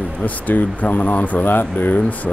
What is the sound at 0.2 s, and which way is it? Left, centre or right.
A man's voice, left.